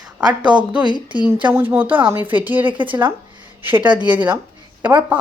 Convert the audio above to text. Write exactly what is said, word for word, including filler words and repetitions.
আর টক দই তিন চামচ মতো আমি ফেটিয়ে রেখেছিলাম, সেটা দিয়ে দিলাম। এবার।